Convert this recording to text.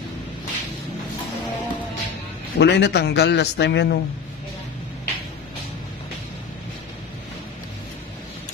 Wala yung natanggal last time yan, oh.